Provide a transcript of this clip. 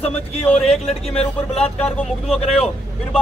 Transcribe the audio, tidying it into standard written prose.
समझ गई और एक लड़की मेरे ऊपर बलात्कार को मुकदमो करायो। फिर।